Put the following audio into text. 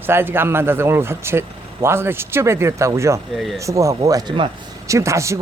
사이즈가 안 맞아서 오늘 설치 와서 내가 직접 해드렸다고, 그죠? 예, 예. 수고하고 했지만 지금 다시.